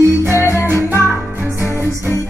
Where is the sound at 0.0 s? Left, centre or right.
Right.